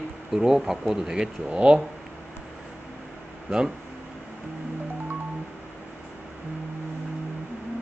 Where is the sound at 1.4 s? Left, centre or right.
Right.